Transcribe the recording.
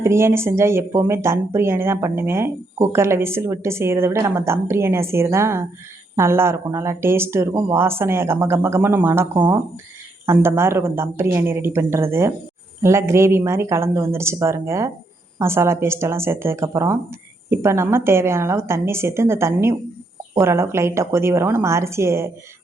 பிரியாணி செஞ்சால் எப்போவுமே தம் பிரியாணி தான் பண்ணுவேன். குக்கரில் விசில் விட்டு செய்கிறத விட நம்ம தம் பிரியாணியாக செய்கிறது தான் நல்லாயிருக்கும். நல்லா டேஸ்ட்டும் இருக்கும், வாசனையாக கம கம கமன்னு மணக்கும். அந்த மாதிரி இருக்கும் தம் பிரியாணி ரெடி பண்ணுறது. நல்லா கிரேவி மாதிரி கலந்து வந்துருச்சு பாருங்கள். மசாலா பேஸ்ட்டெல்லாம் சேர்த்ததுக்கப்புறம் இப்போ நம்ம தேவையான அளவு தண்ணி சேர்த்து இந்த தண்ணி ஓரளவுக்கு லைட்டாக கொதி வரும். நம்ம அரிசியை.